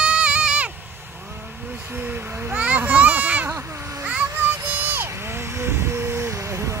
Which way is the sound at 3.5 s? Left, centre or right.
Right.